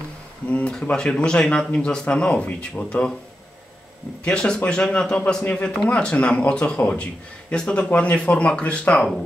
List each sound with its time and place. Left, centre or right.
0.5 s speech: left
4.2 s speech: centre